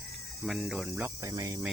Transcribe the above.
มันโดนบล็อกไปไม่